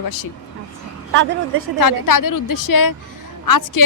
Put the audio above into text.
ভালোবাসি। আচ্ছা, তাদের উদ্দেশ্যে। তাদের উদ্দেশ্যে আজকে।